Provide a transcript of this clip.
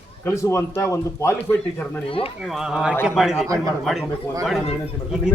ಕಲಿಸುವಂತ ಒಂದು ಕ್ವಾಲಿಫೈಡ್ ಟೀಚರ್ನ ನೀವು ಆಯ್ಕೆ ಮಾಡ್ಕೋಬೇಕು ಅಂತ ನಾನು ವಿನಂತಿ ಮಾಡ್ತೀನಿ.